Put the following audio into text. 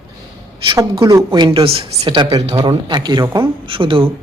সবগুলো উইন্ডোজ সেটআপের ধরন একই রকম, শুধু।